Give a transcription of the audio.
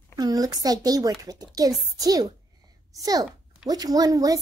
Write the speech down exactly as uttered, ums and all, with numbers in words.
And it looks like they worked with the ghosts too. So, which one was